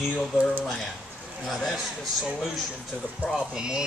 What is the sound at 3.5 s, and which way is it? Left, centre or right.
Speech, centre.